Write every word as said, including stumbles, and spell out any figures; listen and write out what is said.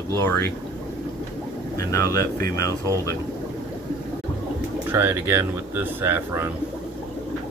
Glory. And now that female's holding. Try it again with this saffron.